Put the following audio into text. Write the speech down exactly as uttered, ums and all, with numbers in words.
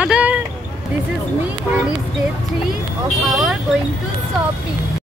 This is me and it's day three of our going to shopping.